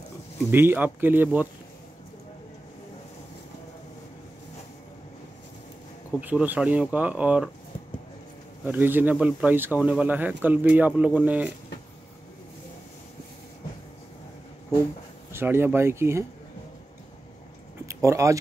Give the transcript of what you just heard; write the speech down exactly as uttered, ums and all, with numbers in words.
भी आपके लिए बहुत खूबसूरत साड़ियों का और रीजनेबल प्राइस का होने वाला है। कल भी आप लोगों ने खूब साड़ियाँ बाय की हैं और आज।